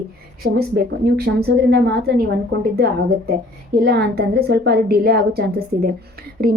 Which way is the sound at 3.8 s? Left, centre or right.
Right.